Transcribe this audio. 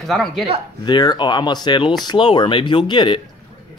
Because I don't get it. I'm going to say it a little slower. Maybe you'll get it.